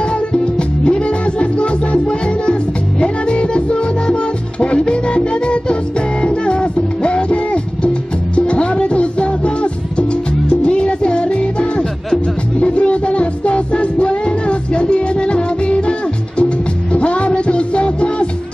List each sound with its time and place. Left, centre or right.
0.3 s music: left